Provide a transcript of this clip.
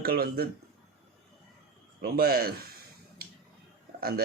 வந்து ரொம்ப அந்த.